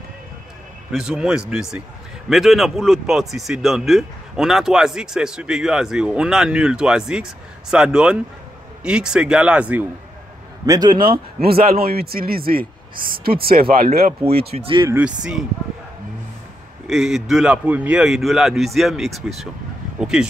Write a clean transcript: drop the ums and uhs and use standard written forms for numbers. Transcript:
Plus ou moins 2c. Maintenant, pour l'autre partie, c'est dans 2. On a 3x est supérieur à 0. On annule 3x, ça donne x égale à 0. Maintenant, nous allons utiliser toutes ces valeurs pour étudier le signe de la première et de la deuxième expression. Ok.